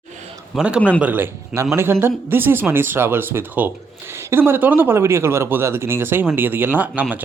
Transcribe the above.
வணக்கம் நண்பர்களே, நான் Manikandan. This is Mani's travels with hope. இது மாதிரி தொடர்ந்து பல வீடியோக்கள் வரப்போது. அதுக்கு நீங்கள் செய்ய வேண்டியது எல்லாம் நம்ம